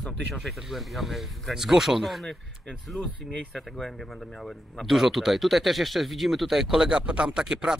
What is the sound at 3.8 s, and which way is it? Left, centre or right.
Speech, centre.